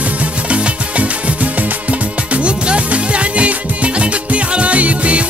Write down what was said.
وبغات تخدعني حسبتني عرايبي.